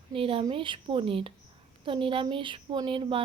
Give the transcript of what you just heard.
নিরামিষ পনির। তো নিরামিষ পনির।